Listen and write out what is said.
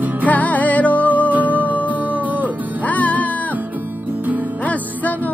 帰ろう。ああ、明日の。